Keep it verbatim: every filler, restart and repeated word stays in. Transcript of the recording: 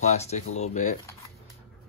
Plastic a little bit.